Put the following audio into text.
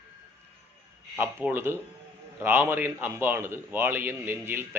அப்பொழுது ராமரின் அம்பானது வாலியின் நெஞ்சில்.